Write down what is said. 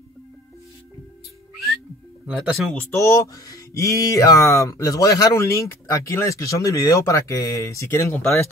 La neta sí me gustó. Y les voy a dejar un link aquí en la descripción del video para que si quieren comprar.